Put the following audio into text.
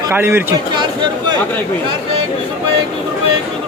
काळी मिरची. 400 रुपये, 421 रुपये, 21 रुपये, 21.